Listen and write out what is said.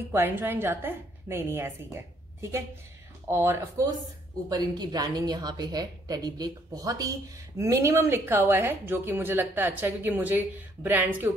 Coin join जाता है? नहीं नहीं, ऐसे ही है, ठीक है। और ऑफ कोर्स ऊपर इनकी ब्रांडिंग यहाँ पे है, टेडी ब्लेक, बहुत ही मिनिमम लिखा हुआ है, जो कि मुझे लगता है अच्छा है, क्योंकि मुझे ब्रांड्स के